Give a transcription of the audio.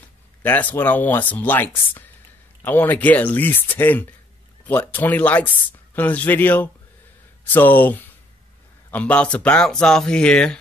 That's what I want, some likes. I want to get at least 10, what, 20 likes from this video. So, I'm about to bounce off here.